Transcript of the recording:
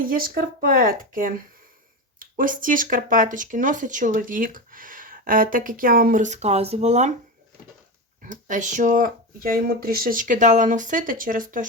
Є шкарпетки. Ось ці шкарпеточки носить чоловік, так як я вам розказувала, що я йому трішечки дала носити через те,